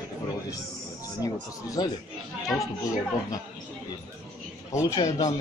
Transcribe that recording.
Которые вот здесь находятся. Они его посрезали, для того, чтобы было удобно. Получая данные.